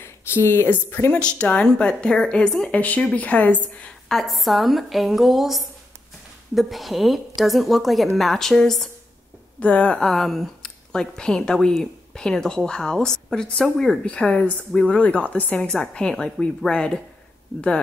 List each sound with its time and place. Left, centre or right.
0.0 s speech: left
1.1 s a woman's voice: centre
2.8 s speech: left
4.1 s a woman's voice: centre
9.6 s speech: left
9.9 s a woman's voice: centre